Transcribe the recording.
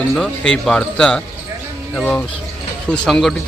জন্য এই বার্তা এবং সুসংগঠিত।